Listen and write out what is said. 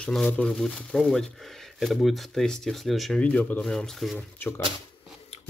Что надо тоже будет попробовать. Это будет в тесте в следующем видео, потом я вам скажу, что как.